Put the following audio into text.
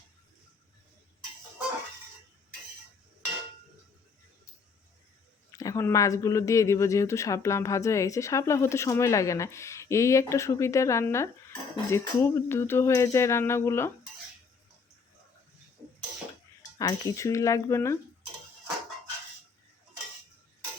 এখন মাছগুলো দিয়ে দিব, যেহেতু শাপলা ভাজা হয়ে গেছে। শাপলা হতে সময় লাগে না, এই একটা সুবিধা রান্নার, যে খুব দ্রুত হয়ে যায় রান্নাগুলো, আর কিছুই লাগবে না।